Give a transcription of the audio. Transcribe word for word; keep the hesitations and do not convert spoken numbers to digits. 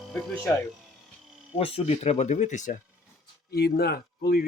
Виключаю. Ось сюди треба дивитися. І на коли.